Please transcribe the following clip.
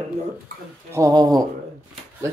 Ho, ho, ho.